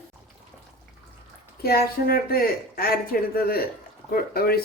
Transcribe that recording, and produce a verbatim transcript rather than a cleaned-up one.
Cashew nut അരച്ചെടുത്തത് ഒഴിച്ച്.